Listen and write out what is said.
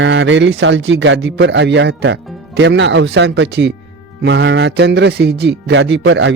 રેલીસાલજી ગાદી પર આવ્યા હતા. તેમના અવસાન પછી મહારાણા ચંદ્રસિંહજી ગાદી પર આવ્યા.